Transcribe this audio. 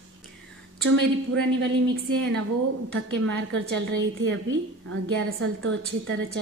जो मेरी पुरानी वाली मिक्सी है ना, वो धक्के मार कर चल रही थी अभी 11 साल तो अच्छी तरह चल।